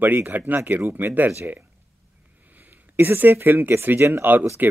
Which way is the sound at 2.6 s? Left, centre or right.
Right.